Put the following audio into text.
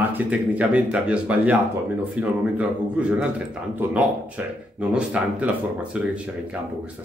Ma che tecnicamente abbia sbagliato, almeno fino al momento della conclusione, altrettanto no, cioè nonostante la formazione che c'era in campo questa